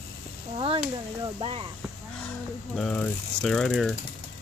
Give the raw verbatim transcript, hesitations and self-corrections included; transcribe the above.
Well, I'm gonna go back. No, stay right here.